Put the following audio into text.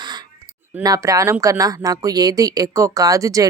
నా ప్రాణం కన్నా నాకు ఏది ఎక్కువ కాదు.